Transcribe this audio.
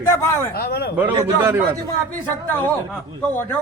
ફાવે. બરોબર, મુદ્દાની વાત. અંબાજીમાં આપી શકતા હો તો.